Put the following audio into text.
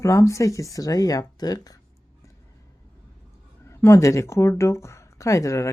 Toplam 8 sırayı yaptık. Modeli kurduk. Kaydırarak.